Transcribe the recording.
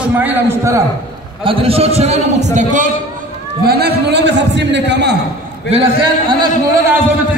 אסמאעיל למשטרה. הדרישות שלנו מוצדקות ואנחנו לא מחפשים נקמה, ולכן אנחנו לא נעזוב את